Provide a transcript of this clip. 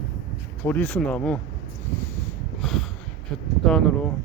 보리수나무 뱃단으로.